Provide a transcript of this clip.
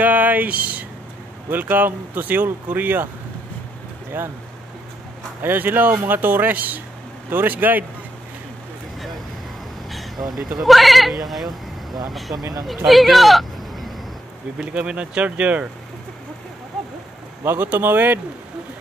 Guys, welcome to Seoul, Korea. Ayan. Ayan sila oh, mga tourist. Tourist guide. So, dito kami sa Korea ngayon. Naghahanap kami ng charger. Bibili kami ng charger. Bago tumawid.